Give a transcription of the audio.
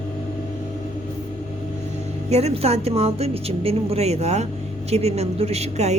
Yarım santim aldığım için benim burayı da cebimin duruşu gayet.